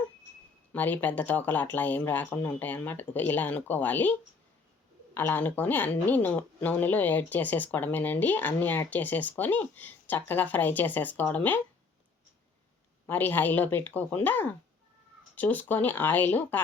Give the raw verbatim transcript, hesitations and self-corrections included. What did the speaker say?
మరి పెద్ద తోకలు అట్లా ఏం రాకుండా ఉంటాయి అన్నమాట. ఇలా అనుకోవాలి. అలా అనుకొని అన్నీ నూనెలో యాడ్ చేసేసుకోవడమేనండి. అన్నీ యాడ్ చేసేసుకొని చక్కగా ఫ్రై చేసేసుకోవడమే. మరి హైలో పెట్టుకోకుండా చూసుకొని ఆయిల్.